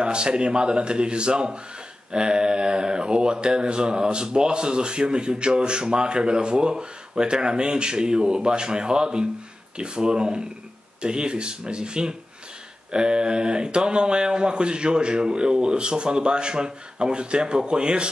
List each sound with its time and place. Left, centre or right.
0.0 s speech: right